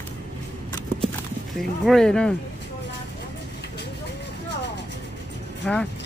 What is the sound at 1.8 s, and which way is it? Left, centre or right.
Speech, centre.